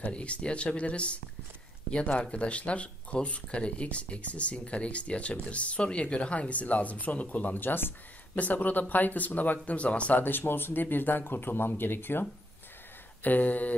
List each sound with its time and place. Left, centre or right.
0.1 s speech: left
10.2 s speech: left
13.2 s speech: left